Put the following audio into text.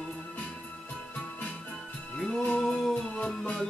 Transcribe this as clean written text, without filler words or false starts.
You are my